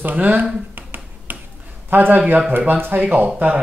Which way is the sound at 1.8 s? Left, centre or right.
Right.